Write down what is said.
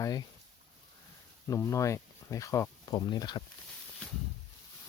าย หนุ่มน้อยในคอกผมนี่แหละครับ